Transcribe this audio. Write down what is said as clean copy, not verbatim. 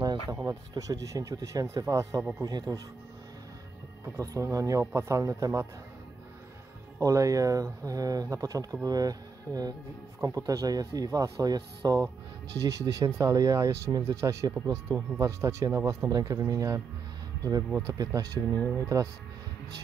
Tam chyba do 160 tysięcy w ASO, bo później to już po prostu no, nieopłacalny temat. Oleje na początku były w komputerze jest i w ASO jest 130 tysięcy, ale ja jeszcze w międzyczasie po prostu w warsztacie na własną rękę wymieniałem, żeby było co 15 wymieniłem. I teraz